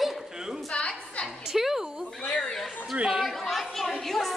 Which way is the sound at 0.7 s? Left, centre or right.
Left.